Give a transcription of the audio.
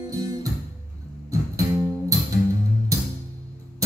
(no speech)